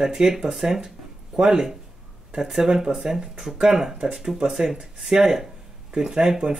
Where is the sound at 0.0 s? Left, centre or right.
Centre.